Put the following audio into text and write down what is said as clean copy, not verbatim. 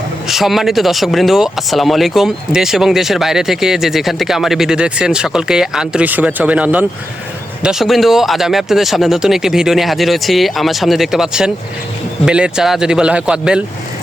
সম্মানিত দর্শকবৃন্দ, আসসালামু আলাইকুম। দেশ এবং দেশের বাইরে থেকে যে যেখান থেকে আমার এই ভিডিও দেখছেন সকলকে আন্তরিক শুভেচ্ছা অভিনন্দন। দর্শকবৃন্দ, আজ আমি আপনাদের সামনে নতুন একটি ভিডিও নিয়ে হাজির হয়েছি। আমার সামনে দেখতে পাচ্ছেন বেলের চারা, যদি বলা হয় কদবেল।